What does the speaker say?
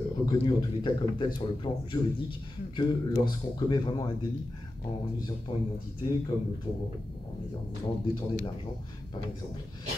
Reconnu en tous les cas comme tel sur le plan juridique, que lorsqu'on commet vraiment un délit en usurpant une identité, comme en ayant voulant détourner de l'argent, par exemple.